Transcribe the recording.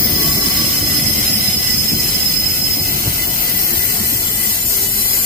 (no speech)